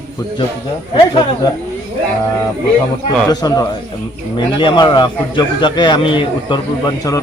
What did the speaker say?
সূৰ্য পূজাত প্ৰথমত সূৰ্যচন্দ্ৰ, মেইনলি আমাৰ সূৰ্য পূজাকে আমি উত্তৰ পূৰ্বাঞ্চলত।